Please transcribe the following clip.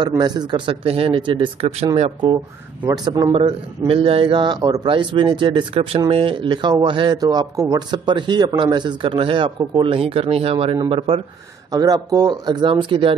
Message कर सकते हैं। नीचे डिस्क्रिप्शन में आपको व्हाट्सएप नंबर मिल जाएगा और प्राइस भी नीचे डिस्क्रिप्शन में लिखा हुआ है, तो आपको व्हाट्सएप पर ही अपना मैसेज करना है, आपको कॉल नहीं करनी है हमारे नंबर पर। अगर आपको एग्ज़ाम्स की तैयारी।